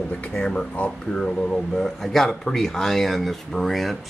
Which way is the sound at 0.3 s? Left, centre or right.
Centre.